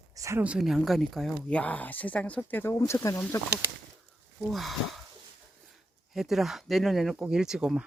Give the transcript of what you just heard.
사람 손이 안 가니까요. 야, 세상에 속대도 엄청 크네, 엄청 커. 우와, 얘들아, 내년에는 꼭 일찍 오마.